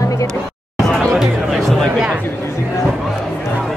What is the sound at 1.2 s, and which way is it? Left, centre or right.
Music, centre.